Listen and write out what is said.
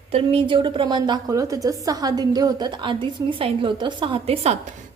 तर मी जेवढं प्रमाण दाखवलं त्याच्यात 6 दिंडे होतात. आधीच मी सांगितलं होतं 6 ते 7.